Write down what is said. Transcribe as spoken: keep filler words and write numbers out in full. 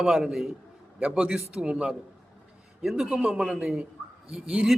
వారిని దెబ్బతీస్తూ ఉన్నారు? ఎందుకు మమ్మల్ని ఈ- ఈ రీతి?